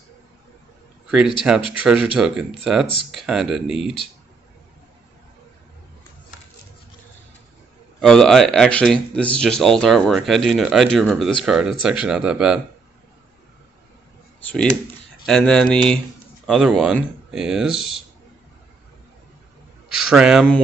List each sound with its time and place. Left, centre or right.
1.0 s a sound: centre
1.7 s speech: centre
3.8 s speech: left
8.0 s speech: centre
15.2 s speech: centre
19.9 s speech: centre